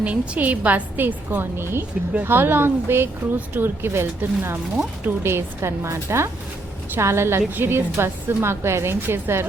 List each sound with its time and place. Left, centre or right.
0.0 s a woman's voice: centre